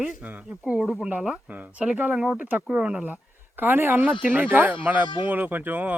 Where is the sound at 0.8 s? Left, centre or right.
Centre.